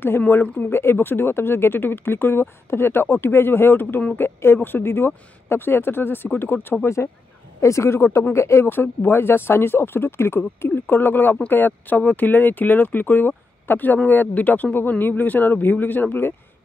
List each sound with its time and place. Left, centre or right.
0.3 s speech: left